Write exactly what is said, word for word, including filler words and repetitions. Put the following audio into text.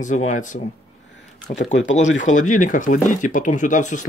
Называется он. Вот такой. Положить в холодильник, охладить и потом сюда все.